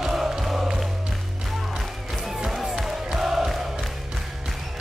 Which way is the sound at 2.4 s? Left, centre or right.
Centre.